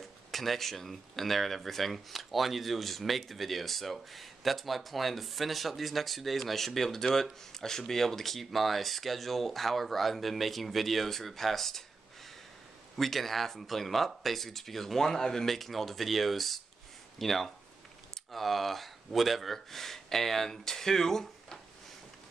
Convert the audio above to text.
Connection in there and everything. All I need to do is just make the videos. So that's my plan to finish up these next 2 days, and I should be able to do it. I should be able to keep my schedule. However, I've been making videos for the past week and a half and putting them up, basically just because, one, I've been making all the videos, you know, whatever, and two,